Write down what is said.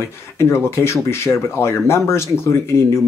And your location will be shared with all your members, including any new